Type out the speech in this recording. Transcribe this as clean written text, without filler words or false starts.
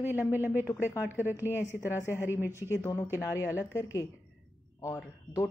भी लंबे लंबे टुकड़े काट कर रख लिए हैं। इसी तरह से हरी मिर्ची के दोनों किनारे अलग करके और दो।